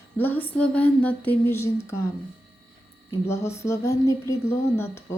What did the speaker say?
Благословенна ти між жінками, і благословенний плід лона Твого.